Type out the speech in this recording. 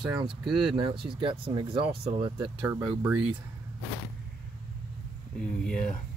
Sounds good now that she's got some exhaust that'll let that turbo breathe. Ooh, yeah.